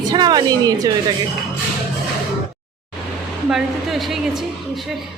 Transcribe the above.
বিছানা বানিয়ে নিয়েছে ওইটাকে। বাড়িতে তো এসেই গেছি, এসে।